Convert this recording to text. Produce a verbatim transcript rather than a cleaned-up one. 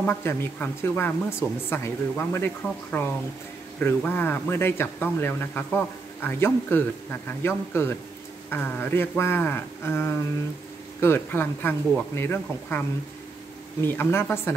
มักจะมีความเชื่อว่าเมื่อสวมใส่หรือว่าเมื่อได้ครอบครอง หรือว่าเมื่อได้จับต้องแล้วนะคะก็ย่อมเกิดนะคะย่อมเกิด เรียกว่า เกิดพลังทางบวกในเรื่องของความ มีอำนาจวาสนา